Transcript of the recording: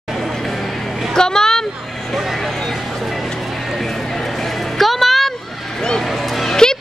Go, Mom! Go, Mom! Keep